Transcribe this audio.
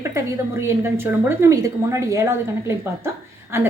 வீதமுறு எண்கள்னு சொல்லும்பொழுது நம்ம இதுக்கு முன்னாடி 7வது கணக்குலையும் பார்த்தோம். அந்த